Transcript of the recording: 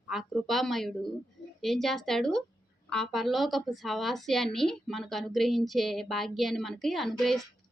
ఆ కృపామయుడు ఏం చేస్తాడు? ఆ పరలోకపు సవాస్యాన్ని మనకు అనుగ్రహించే భాగ్యాన్ని మనకి.